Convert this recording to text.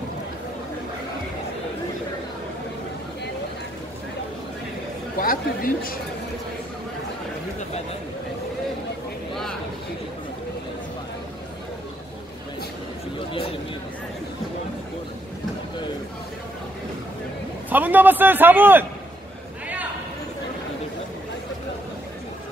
4:20. 4분 남았어요, 4분!